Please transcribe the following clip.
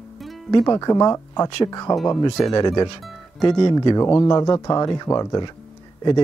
Bir bakıma açık hava müzeleridir. Dediğim gibi onlarda tarih vardır.